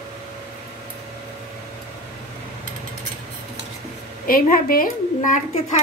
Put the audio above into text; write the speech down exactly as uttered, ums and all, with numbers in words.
এইভাবে নাড়তে থাক।